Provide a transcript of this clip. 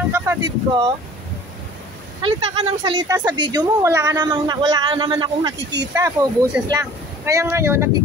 Ang kapatid ko, salita ka ng salita sa video mo, wala ka naman akong nakikita, puro boses lang. Kaya ngayon, nakikita.